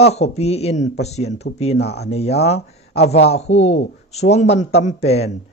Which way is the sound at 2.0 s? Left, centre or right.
Left.